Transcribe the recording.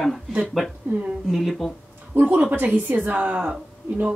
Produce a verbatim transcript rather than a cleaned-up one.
The- But mm. nilipo Ulikuwa unapata hisia za you know.